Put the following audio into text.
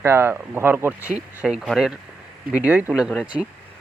একটা ঘর করছি, সেই ঘরের ভিডিওই তুলে ধরেছি।